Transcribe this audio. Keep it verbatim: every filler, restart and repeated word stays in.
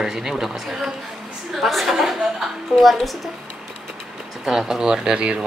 Dari sini udah nggak sakit. Pas apa? Keluar dari situ. Setelah keluar dari ruangan.